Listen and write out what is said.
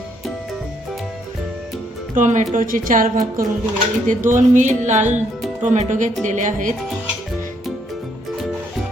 टोमॅटोचे 4 भाग करून घेऊया. इथे 2 मी लाल टोमॅटो घेतलेले आहेत.